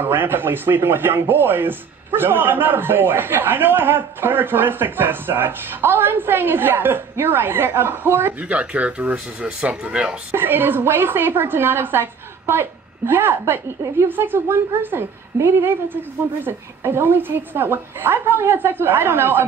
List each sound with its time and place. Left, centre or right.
0.0 s speech: right
8.4 s speech: right
10.3 s speech: right